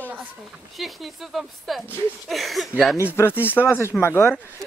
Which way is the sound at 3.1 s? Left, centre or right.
Left.